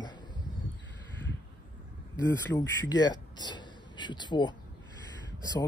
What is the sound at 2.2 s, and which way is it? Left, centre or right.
Speech, centre.